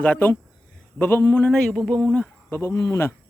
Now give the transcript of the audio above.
Gatong. Baba mo muna, Nay. Baba mo muna. Baba mo muna.